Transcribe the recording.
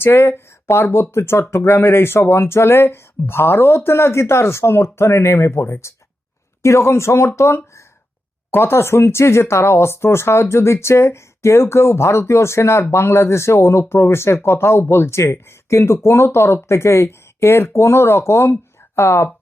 পার্বত্য চট্টগ্রামের এইসব অঞ্চলে ভারত নাকি তার সমর্থনে নেমে পড়েছে। কিরকম সমর্থন? কথা শুনছি যে তারা অস্ত্র সাহায্য দিচ্ছে, কেউ কেউ ভারতীয় সেনার বাংলাদেশে অনুপ্রবেশের কথাও বলছে, কিন্তু কোনো তরফ থেকেই এর কোনো রকম।